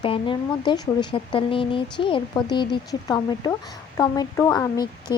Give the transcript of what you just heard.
প্যানের মধ্যে সরিষার তেল নিয়ে নিয়েছি। এরপর দিয়ে দিচ্ছি টমেটো। টমেটো আমি।